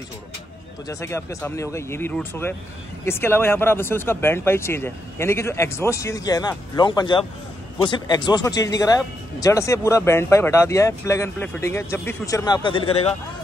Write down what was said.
छोड़ो। तो जैसा कि आपके सामने हो गए, ये भी रूट्स हो गए। इसके अलावा यहाँ पर आप देखते उसका band pipe change है, यानी कि जो एग्जॉस्ट चेंज किया है ना लॉन्ग पंजाब, वो सिर्फ एग्जॉस्ट को चेंज नहीं करा है, जड़ से पूरा बैंड पाइप हटा दिया है। Plug and play fitting है। जब भी फ्यूचर में आपका दिल करेगा।